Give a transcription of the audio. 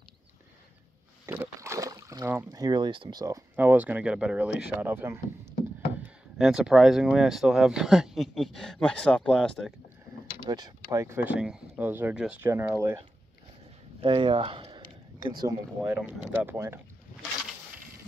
Get it. Well, he released himself. I was going to get a better release shot of him. And surprisingly, I still have my soft plastic, which pike fishing, those are just generally a consumable item at that point.